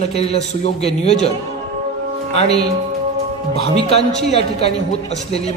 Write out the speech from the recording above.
केलेलं सुयोग्य नियोजन आणि भाविकांची या ठिकाणी होत असलेली.